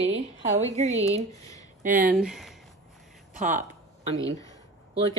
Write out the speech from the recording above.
Howie Green and Pop. I mean, look.